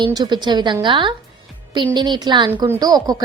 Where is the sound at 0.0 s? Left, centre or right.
Centre.